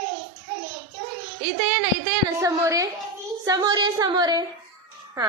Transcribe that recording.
इथे ये ना, इथे ये ना, समोर ये, समोर ये, समोर ये. हा.